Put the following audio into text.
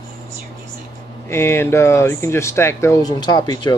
And you can just stack those on top of each other.